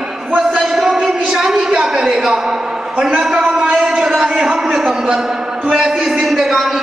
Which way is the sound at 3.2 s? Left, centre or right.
Centre.